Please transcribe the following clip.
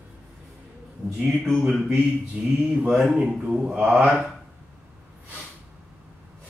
G2 will be G1 into R.